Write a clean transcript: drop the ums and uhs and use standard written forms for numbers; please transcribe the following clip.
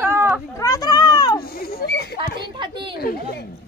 Draw, draw. 13-13.